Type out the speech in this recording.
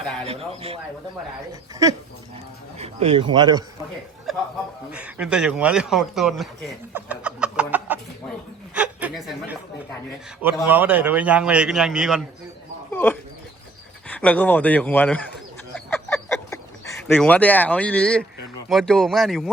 ดาแล้วเนาะหมู่ไอ้บ่ธรรมดาเด้ แต่อยากหัวเดี๋ยว โอเคเพราะ เป็นแต่อยากหัวเดี๋ยวออกต้น โอเคต้นไว้เป็นยังไงมันก็ในการอยู่เลย อดหัวมาได้เดี๋ยวไปย่างไปก็ย่างหนี้ก่อนโอ๊ยแล้วก็บอกแต่อยากหัวเดี๋ยวเด็กหัวแต่เอาอีหลีมอโจมานี่หัว